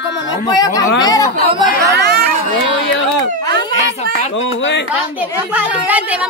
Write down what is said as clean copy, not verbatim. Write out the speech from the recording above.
Como no es pollo campero, ¿cómo? ¿Cómo fue?